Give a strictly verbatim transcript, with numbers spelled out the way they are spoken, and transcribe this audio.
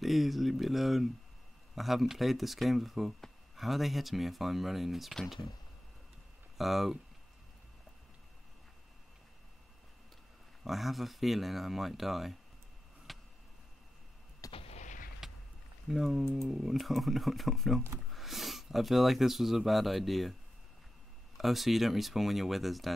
Please leave me alone. I haven't played this game before. How are they hitting me if I'm running and sprinting? Oh. I have a feeling I might die. No, no, no, no, no. I feel like this was a bad idea. Oh, so you don't respawn when your wither's dead.